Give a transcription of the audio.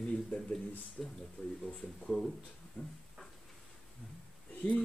Emile Benveniste, that I often quote. He